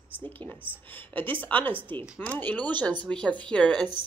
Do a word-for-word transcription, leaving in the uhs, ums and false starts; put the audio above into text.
Sneakiness, uh, dishonesty, hmm? Illusions we have here.